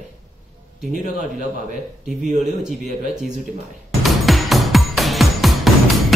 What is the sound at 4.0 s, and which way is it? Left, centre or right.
Music, centre.